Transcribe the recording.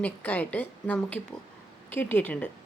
നെക്കായിട്ട് നമുക്കിപ്പോൾ കിട്ടിയിട്ടുണ്ട്.